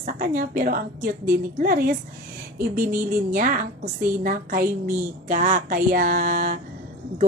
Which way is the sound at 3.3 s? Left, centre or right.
Right.